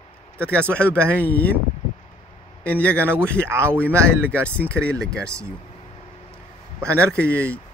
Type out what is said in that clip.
Dadkaas waxay u baahan yihiin in iyagana wixii caawima ay la gaadhsiin karaya la gaadhsiiyo. Waxaan arkayey.